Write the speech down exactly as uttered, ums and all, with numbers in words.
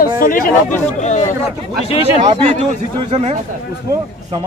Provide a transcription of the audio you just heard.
Solution of this uh, situation. अभी जो situation है उसको।